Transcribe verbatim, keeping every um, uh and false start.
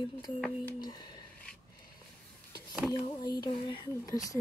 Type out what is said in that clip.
I'm going to see y'all later. I haven't posted.